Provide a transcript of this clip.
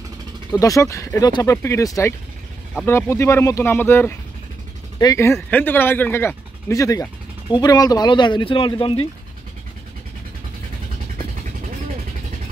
তো দর্শক, এটা হচ্ছে আপনার পিকেট স্ট্রাইক। আপনারা প্রতিবারের মতন আমাদের এই হেনতে করে বাইর করেন কাকা, নিচে থেকে। উপরে মাল তো ভালো দেখা যায়, নিচের মালটি দাম দিই।